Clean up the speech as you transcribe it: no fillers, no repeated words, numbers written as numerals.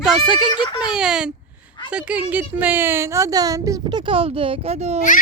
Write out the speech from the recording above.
Sakın gitmeyin. Sakın gitmeyin. Adem, biz burada kaldık. Hadi.